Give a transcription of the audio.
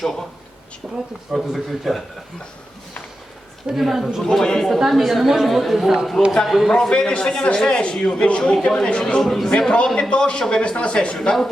Чого? Проти. Проти закриття. Це для мене дуже болісне питання, я не можу бути за. Так, про винесення на сесію. Ви чуєте мене чи ні? Ви проти того, що винесли на сесію, так?